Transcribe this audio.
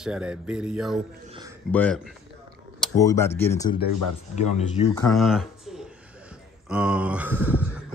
Share that video. But what we about to get into today, we about to get on this Yukon.